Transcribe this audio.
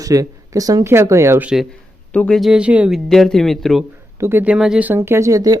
કે સંખ્યા કઈ આવશે? તો કે જે છે વિદ્યાર્થી મિત્રો, તો કે તેમાં જે સંખ્યા છે તે.